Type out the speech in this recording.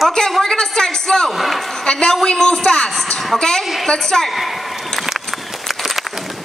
Okay, we're gonna start slow and then we move fast, okay? Let's start.